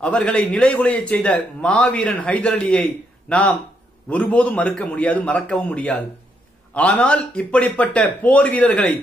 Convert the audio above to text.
அவர்களை நிலைகுலையச் செய்த மாவீரன் ஹைதர் அலியை நாம் ஒருபோதும் மறுக்க முடியாது, மறக்கவும் முடியாது. ஆனால் இப்படிப்பட்ட போர் வீரர்களை,